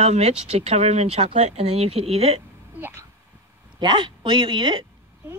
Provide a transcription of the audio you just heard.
Tell Mitch to cover him in chocolate and then you can eat it? Yeah. Yeah? Will you eat it?